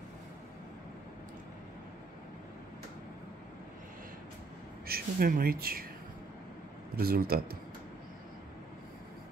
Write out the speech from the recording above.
Și avem aici rezultatul.